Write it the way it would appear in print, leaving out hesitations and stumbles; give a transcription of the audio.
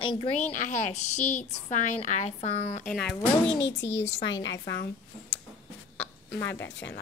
In green, I have Sheets, Find iPhone, and I really need to use Find iPhone. My best friend.